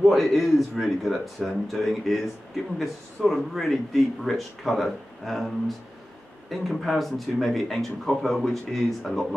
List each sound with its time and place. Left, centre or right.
0.0 s speech: centre
6.5 s speech: centre